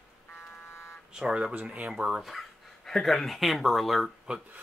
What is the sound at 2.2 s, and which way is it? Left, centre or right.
Speech, centre.